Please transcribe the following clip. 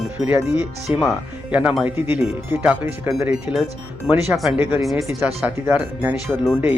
फिर्यादी सीमा यांना माहिती दिली की टाकळी सिकंदर येथीलच मनीषा खांडेकर हिने तिचा साथीदार ज्ञानेश्वर लोंढे.